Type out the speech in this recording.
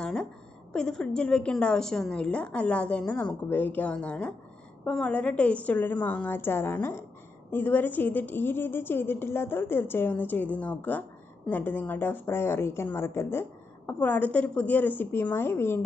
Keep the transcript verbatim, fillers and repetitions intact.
അപ്പോൾ ഇത് ഫ്രിഡ്ജിൽ വെക്കേണ്ട ആവശ്യമൊന്നുമില്ല, അല്ലാതെ തന്നെ നമുക്ക് ഉപയോഗിക്കാവുന്നതാണ്. അപ്പം വളരെ ടേസ്റ്റുള്ളൊരു മാങ്ങാച്ചാറാണ്. ഇതുവരെ ചെയ്തിട്ട് ഈ രീതി ചെയ്തിട്ടില്ലാത്തവർ തീർച്ചയായും ഒന്ന് ചെയ്ത് നോക്കുക. എന്നിട്ട് നിങ്ങളുടെ അഭിപ്രായം അറിയിക്കാൻ മറക്കരുത്. അപ്പോൾ അടുത്തൊരു പുതിയ റെസിപ്പിയുമായി വീണ്ടും.